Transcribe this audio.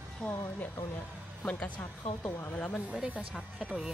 พอเนี่ยตรงเนี้ยมันกระชับเข้าตัวมาแล้วมันไม่ได้กระชับแค่ตรงนี้